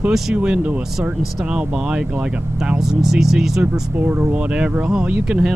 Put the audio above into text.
Push you into a certain style bike, like a 1000cc Super Sport or whatever. Oh, you can